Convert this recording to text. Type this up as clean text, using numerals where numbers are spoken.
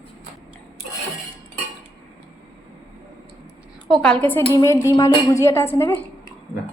ও কালকে সে ডিম আলুর ভুজিয়াটা আছে, নেবে? না।